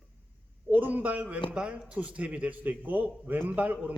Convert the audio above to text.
오른발 왼발 two step이 될 수도 있고 왼발 오른발.